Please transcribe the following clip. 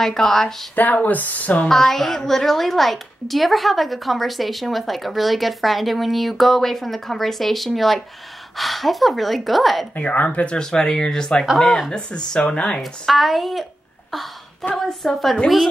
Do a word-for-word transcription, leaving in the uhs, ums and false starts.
My gosh. That was so much I fun. Literally, like, do you ever have like a conversation with like a really good friend, and when you go away from the conversation, you're like, I feel really good. Like your armpits are sweaty, you're just like, oh. Man, this is so nice. I, oh, that was so fun. It we